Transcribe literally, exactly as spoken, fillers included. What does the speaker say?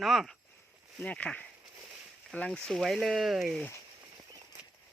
เนาะ เนี่ยค่ะ กำลังสวยเลย